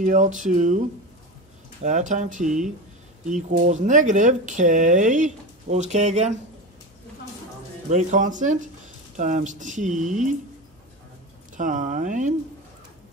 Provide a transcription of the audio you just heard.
L2 at time t equals negative K, what was K again? Rate constant, times T time.